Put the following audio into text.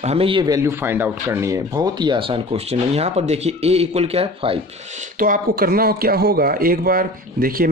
हमें ये value find out करनी है। बहुत ही आसान क्वेश्चन है। यहाँ पर देखिए a equal क्या है 5, तो आपको करना क्या होगा, एक बार देखिए।